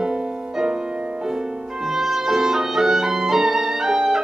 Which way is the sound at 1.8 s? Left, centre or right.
Centre.